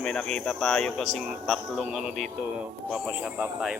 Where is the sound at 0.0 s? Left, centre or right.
Centre.